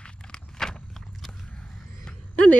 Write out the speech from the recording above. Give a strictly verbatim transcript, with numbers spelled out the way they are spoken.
No niin.